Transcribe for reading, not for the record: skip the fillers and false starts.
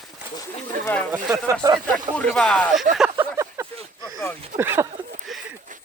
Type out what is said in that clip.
Kurwa, straszyta, kurwa! Uspokoić.